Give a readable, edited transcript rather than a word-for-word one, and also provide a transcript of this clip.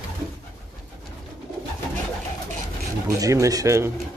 Budzimy się.